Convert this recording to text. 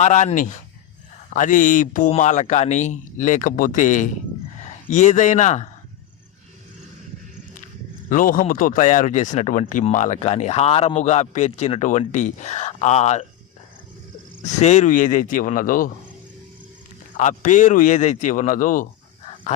హారాన్ని, అది పూమాల కానీ లేకపోతే ఏదైనా లోహముతో తయారు చేసినటువంటి మాల కానీ హారముగా పేర్చినటువంటి ఆ సేరు ఏదైతే ఉన్నదో, ఆ పేరు ఏదైతే ఉన్నదో.